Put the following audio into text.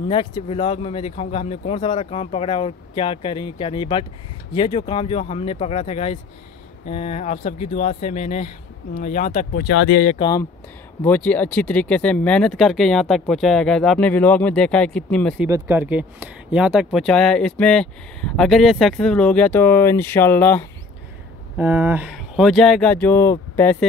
Next vlog में मैं दिखाऊंगा हमने कौन सा वाला काम पकड़ा और क्या करेंगे क्या नहीं। बट ये जो काम जो हमने पकड़ा था गाइस, आप सबकी दुआ से मैंने यहाँ तक पहुँचा दिया। ये काम बहुत ही अच्छी तरीके से मेहनत करके यहाँ तक पहुँचाया गाइस। आपने व्लॉग में देखा है कितनी मुसीबत करके यहाँ तक पहुँचाया है। इसमें अगर ये सक्सेसफुल हो गया तो इंशाल्लाह हो जाएगा जो पैसे।